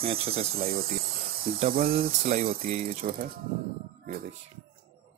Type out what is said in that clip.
अच्छे से सिलाई होती है, डबल सिलाई होती है ये जो है, ये देखिए।